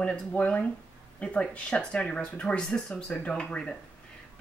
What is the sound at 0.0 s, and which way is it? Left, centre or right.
Speech, left.